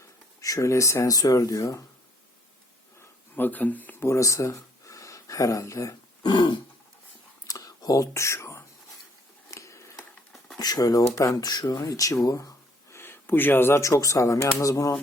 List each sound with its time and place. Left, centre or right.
0.0 s speech: left
3.0 s a sound: left
4.0 s speech: left
6.2 s throat clearing: left
7.4 s a sound: left
8.1 s speech: left
9.5 s a sound: left
10.6 s speech: left
11.0 s speech: left
13.0 s speech: left
13.8 s speech: left